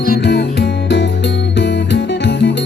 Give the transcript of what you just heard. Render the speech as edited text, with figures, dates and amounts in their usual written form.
(no speech)